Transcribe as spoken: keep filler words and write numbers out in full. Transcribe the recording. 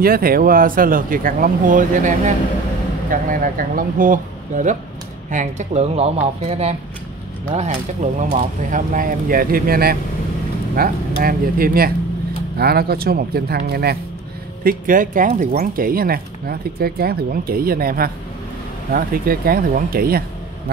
Giới thiệu uh, sơ lược về cần lông hua cho anh em ha. Cần này là cần lông hua gờ đúp, hàng chất lượng lộ một nha anh em. Đó, hàng chất lượng lộ một thì hôm nay em về thêm nha anh em. Đó, hôm nay em về thêm nha. Đó, nó có số một trên thân nha anh em. Thiết kế cán thì quấn chỉ nha anh em. Đó, thiết kế cán thì quấn chỉ cho anh em ha. Đó, thiết kế cán thì quấn chỉ nha.